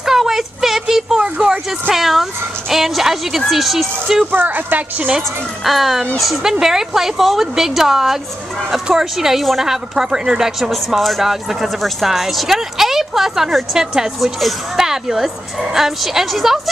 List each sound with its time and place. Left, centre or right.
0.0 s a sound: centre
2.0 s dog: centre
2.7 s speech: centre
4.3 s a woman's voice: right
5.6 s a woman's voice: centre